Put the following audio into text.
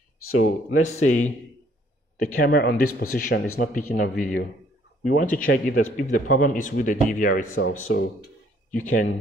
So let's say the camera on this position is not picking up video. We want to check if the problem is with the DVR itself. So you can